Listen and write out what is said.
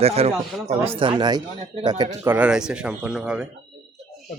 দেখার অবস্থা নাই, প্যাকেট করা রয়েছে সম্পূর্ণভাবে।